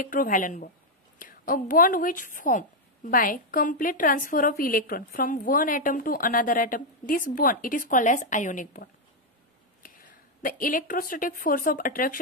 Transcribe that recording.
Electrovalent bond. A bond which form by complete transfer of electron from one atom to another atom. This bond, it is called as ionic bond. The electrostatic force of attraction